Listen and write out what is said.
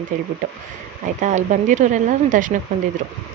ಅಂತ ಹೇಳ್ಬಿಟ್ಟು, ಆಯಿತಾ. ಅಲ್ಲಿ ಬಂದಿರೋರೆಲ್ಲರೂ ದರ್ಶನಕ್ಕೆ ಬಂದಿದ್ದರು.